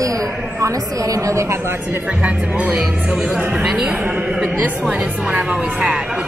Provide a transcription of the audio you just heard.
Honestly, I didn't know they had lots of different kinds of mole until we looked at the menu, but this one is the one I've always had with